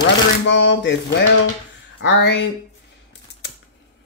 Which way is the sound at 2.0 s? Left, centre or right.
Left.